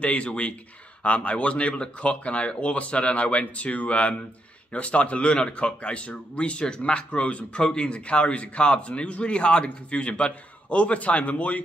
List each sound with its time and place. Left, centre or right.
0.0 s a man's voice: left